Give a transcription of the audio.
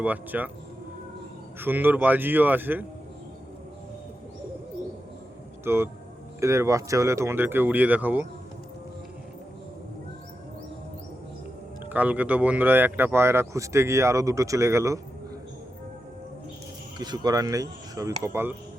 বাচ্চা সুন্দর বাজিও আছে। তো এদের বাচ্চা হলে তোমাদেরকে উড়িয়ে দেখাবো। কালকে তো বন্ধুরা একটা পায়রা খুঁজতে গিয়ে আরও দুটো চলে গেল, কিছু করার নেই, সবই কপাল।